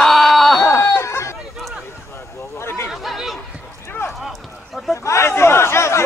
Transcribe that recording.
Атакувай!